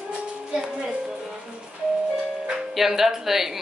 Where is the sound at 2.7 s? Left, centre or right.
Centre.